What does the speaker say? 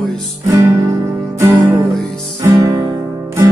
2, 1, 2.